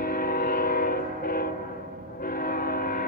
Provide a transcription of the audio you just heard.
(no speech)